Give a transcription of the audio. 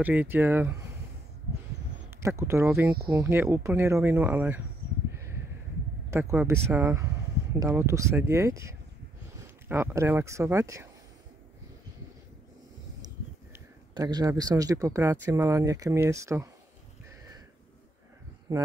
Takúto rovinku, nie úplne rovinu, ale takú, aby sa dalo tu sedieť a relaxovať. Takže aby som vždy po práci mala nejaké miesto na